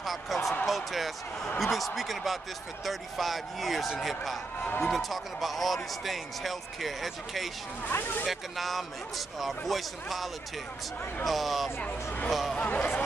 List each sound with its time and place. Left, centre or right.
0.0 s a sound: centre
0.7 s speech: centre
7.9 s speech: left
8.3 s speech: centre
12.5 s speech: left